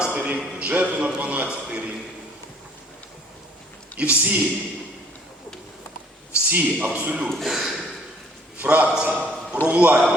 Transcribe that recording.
Рік, бюджету на 12 рік. І всі абсолютно фракції провладні.